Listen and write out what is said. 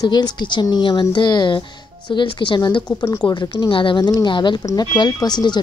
Sukel's kitchen நீங்கள் வந்து Sukel's kitchen வந்து கூப்பன் கோட் இருக்குது. நீங்கள் அதை வந்து நீங்கள் அவைல் பண்ணால் 12%